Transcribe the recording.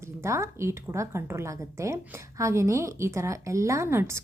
Heat ಕೂಡ control ಆಗುತ್ತೆ. ಹಾಗೆಯೇ ಈ ಥರ ಎಲ್ಲ ನಟ್ಸ್.